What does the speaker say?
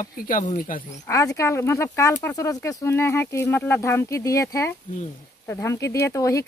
आपकी क्या भूमिका थी? आजकल मतलब काल परसों रोज के सुने हैं कि मतलब धमकी दिए थे, तो धमकी दिए तो वही।